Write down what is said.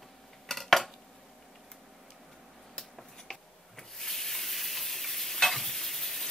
(no speech)